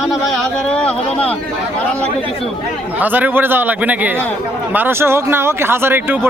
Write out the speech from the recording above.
না ভাই, হাজারে হবে না, বাড়ান লাগবে কিছু। হাজারের উপরে যাওয়া লাগবে নাকি? 1200 হোক না হোক, হাজারে একটু উপরে।